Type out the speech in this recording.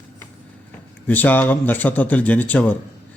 വിശാഖം നക്ഷത്രത്തിൽ ജനിച്ചവർ.